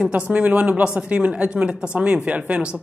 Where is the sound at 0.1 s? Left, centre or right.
Right.